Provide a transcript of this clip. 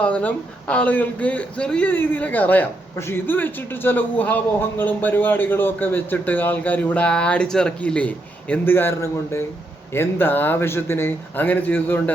സാധനം ആളുകൾക്ക് ചെറിയ രീതിയിലൊക്കെ അറിയാം. പക്ഷെ ഇത് വെച്ചിട്ട് ചില ഊഹാപോഹങ്ങളും പരിപാടികളും ഒക്കെ വെച്ചിട്ട് ആൾക്കാർ ഇവിടെ അടിച്ചിറക്കിയില്ലേ? എന്ത് കാരണം കൊണ്ട്, എന്താവശ്യത്തിന് അങ്ങനെ ചെയ്തതുകൊണ്ട്?